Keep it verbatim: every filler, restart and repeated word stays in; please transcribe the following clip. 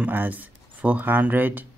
As four hundred.